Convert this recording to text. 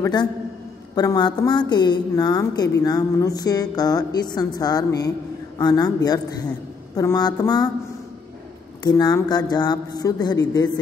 बेटा, परमात्मा के नाम के बिना मनुष्य का इस संसार में आना व्यर्थ है। परमात्मा के नाम का जाप शुद्ध हृदय से।